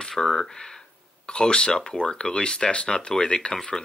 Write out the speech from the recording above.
For close-up work. At least that's not the way they come from.